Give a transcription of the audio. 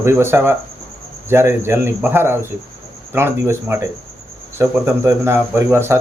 અભય વસાવા જ્યારે જેલની બહાર આવશે 3 દિવસ માટે, સૌપ્રથમ તો એમના પરિવાર સાથે.